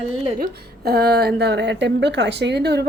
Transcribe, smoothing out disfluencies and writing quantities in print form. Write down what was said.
നല്ലൊരു എന്താ പറയുക, ടെമ്പിൾ കളക്ഷൻ. ഇതിന്റെ.